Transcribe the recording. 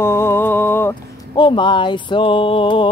Oh my soul.